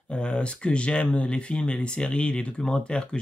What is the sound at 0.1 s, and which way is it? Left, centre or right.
Speech, left.